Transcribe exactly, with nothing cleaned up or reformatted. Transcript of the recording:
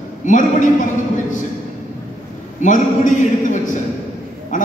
மறுபடியும் பறந்து போயிடுச்சு. மறுபடியும் எடுத்து வச்சேன். ஆனா.